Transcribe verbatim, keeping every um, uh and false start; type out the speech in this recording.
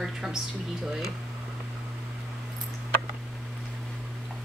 Trump's squeaky toy.